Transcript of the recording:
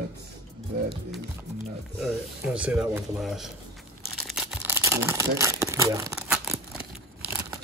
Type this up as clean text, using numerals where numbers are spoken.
That is nuts. All right, I'm gonna say that one for last. Sick. Yeah.